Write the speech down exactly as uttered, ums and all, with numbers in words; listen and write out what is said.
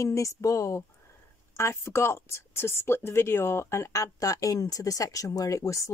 In this bow, I forgot to split the video and add that into the section where it was slow.